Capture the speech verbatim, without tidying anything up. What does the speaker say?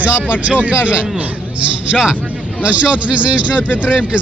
Запад що каже? Ща, насчет фізичної підтримки.